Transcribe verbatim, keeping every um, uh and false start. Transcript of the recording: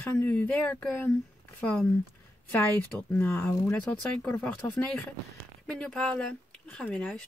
We gaan nu werken van vijf tot, nou, hoe laat zal het zijn? Kwart over acht, half negen. Ik ben nu ophalen. Dan gaan we weer naar huis.